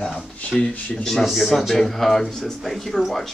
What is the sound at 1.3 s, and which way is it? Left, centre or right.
Speech, centre.